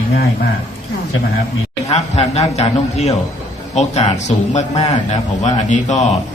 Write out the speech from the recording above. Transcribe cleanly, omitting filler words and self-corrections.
ง่ายมาก ค่ะ ใช่ไหมครับมีเป็นฮับทางด้านการท่องเที่ยว โอกาสสูงมากๆนะผมว่าอันนี้ก็